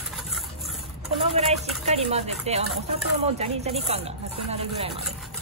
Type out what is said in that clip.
このぐらいしっかり混ぜて、お砂糖のジャリジャリ感がなくなるぐらいまで。